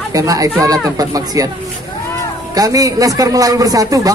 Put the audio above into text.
Karena itu adalah tempat maksiat. Kami Laskar Melayu Bersatu, Bang.